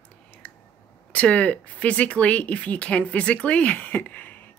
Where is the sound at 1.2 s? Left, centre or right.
Centre.